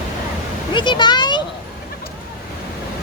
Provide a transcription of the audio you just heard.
Michi, bye.